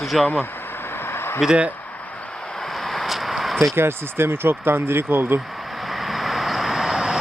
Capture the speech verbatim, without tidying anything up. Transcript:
Sıcağıma. Bir de teker sistemi çok dandirik oldu.